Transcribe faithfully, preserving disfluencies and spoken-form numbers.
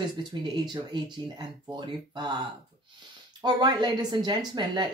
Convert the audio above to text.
Between the age of eighteen and forty-five. All right, ladies and gentlemen, let